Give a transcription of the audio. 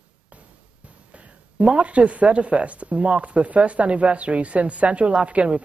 March the 31st marked the first anniversary since Central African